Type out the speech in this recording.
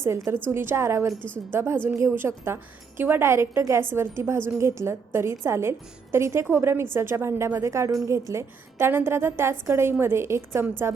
असेल तर चुलीच्या आरावरती सुद्धा भाजून घेऊ शकता किंवा डायरेक्ट गॅसवरती भाजून घेतलं तरी चालेल. तर इथे खोबरं मिक्सरच्या भांड्यामध्ये काढून घेतले. त्यानंतर आता त्याच कढईमध्ये एक चमचा.